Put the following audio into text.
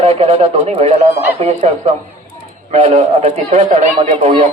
केल्या त्या दोन्ही वेळेला अपयश मिळालं. आता तिसऱ्या चढाईमध्ये पाहूया.